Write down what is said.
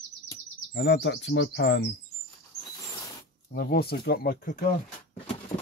and add that to my pan. And I've also got my cooker.